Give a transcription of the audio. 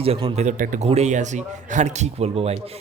যখন ভেতরটা একটু ঘুরেই আসি, আর কি বলবো ভাই।